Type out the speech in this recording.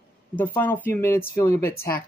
The final few minutes feeling a bit tacked.